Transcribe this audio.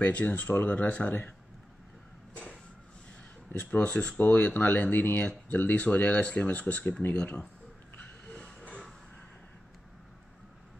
Patches install कर रहा है सारे। इस प्रोसेस को इतना लेंदी नहीं है, जल्दी से हो जाएगा, इसलिए मैं इसको स्किप नहीं कर रहा हूँ।